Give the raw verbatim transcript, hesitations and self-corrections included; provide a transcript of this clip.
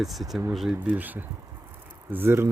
А може, і більше. Зерни.